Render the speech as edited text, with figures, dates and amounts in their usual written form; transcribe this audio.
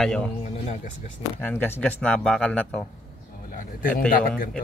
Tayo. Yung ano na, gasgas na. Yan, gasgas na, bakal na to. Oh, wala na. Ito yung dapat ganito.